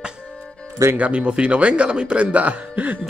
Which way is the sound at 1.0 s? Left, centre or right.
Right.